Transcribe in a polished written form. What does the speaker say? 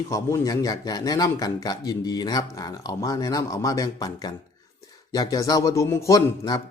ข้อมูลหยังอยากจะแนะนำกันกะยินดีนะครับเอามาแนะนำเอามาแบ่งปันกัน อยากจะเช่าวัตถุมงคลนะครับ